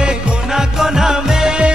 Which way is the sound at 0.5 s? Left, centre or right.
Centre.